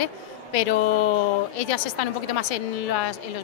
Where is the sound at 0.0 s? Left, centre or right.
Left.